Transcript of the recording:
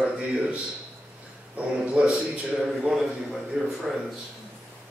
Ideas. I want to bless each and every one of you, my dear friends.